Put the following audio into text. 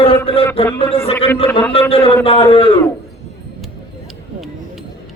రౌండ్లో 9 సెకండ్లు ముందంజలో ఉన్నారు.